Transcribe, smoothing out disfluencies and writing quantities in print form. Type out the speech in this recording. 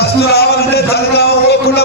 Bus రావాలంటే జనగామ పోకుండా.